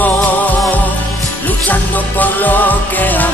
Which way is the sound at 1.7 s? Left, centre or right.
Left.